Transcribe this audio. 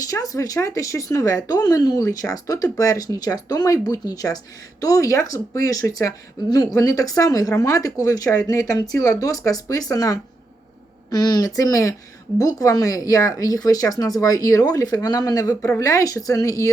Час вивчаєте щось нове, то минулий час, то теперішній час, то майбутній час, то як пишуться. Ну, вони так само і граматику вивчають, в неї там ціла доска списана цими буквами, я їх весь час називаю ієрогліфи, вона мене виправляє, що це не